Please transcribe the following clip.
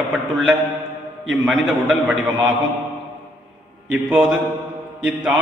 பட்டுள்ள இம்மனித உடல் வடிவமாகும். இப்போது.